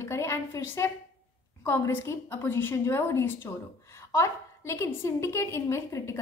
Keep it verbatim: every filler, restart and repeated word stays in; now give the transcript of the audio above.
करे एंड फिर से कांग्रेस की पोजीशन जो है वो रिस्टोर हो। और लेकिन सिंडिकेट इनमें क्रिटिकल।